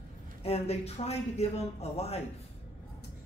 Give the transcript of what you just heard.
And they tried to give him a life.